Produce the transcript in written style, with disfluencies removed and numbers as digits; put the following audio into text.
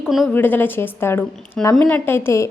విడుదల చేస్తాడు. నమ్మినట్టయితే.